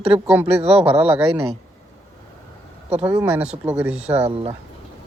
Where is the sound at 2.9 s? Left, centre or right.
Centre.